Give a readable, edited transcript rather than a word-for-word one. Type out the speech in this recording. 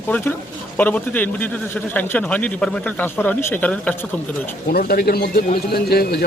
করেছিল, পরবর্তীতে এনবিডিতে সেটা স্যাংশন হয়নি, ডিপার্টমেন্টাল ট্রান্সফার হয়নি, সেই কারণে কাজটা থমকে রয়েছে। 15 তারিখের মধ্যে বলেছিলেন যে।